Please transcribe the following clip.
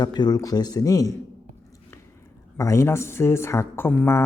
좌표를 구했으니 마이너스 4,